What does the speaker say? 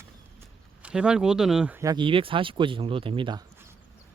해발 고도는 약 240고지 정도 됩니다.